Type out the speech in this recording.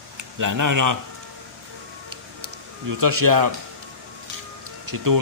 Lam noj no yus txoj sia tsis tu.